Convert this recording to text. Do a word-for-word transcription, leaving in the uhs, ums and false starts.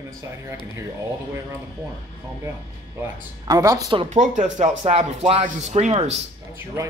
Inside here, I can hear you all the way around the corner. Calm down. Relax. I'm about to start a protest outside with flags and screamers. That's your right.